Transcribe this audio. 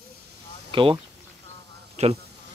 क्या हुआ? चलो।